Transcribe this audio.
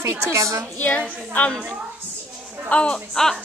Feet together. Yeah, and